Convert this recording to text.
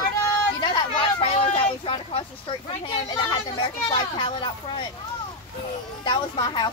You know that white trailer that was right across the street from him and that had the American flag pallet out front? That was my house.